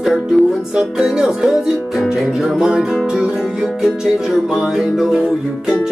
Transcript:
Start doing something else, 'cause you can change your mind too. You can change your mind, oh, you can.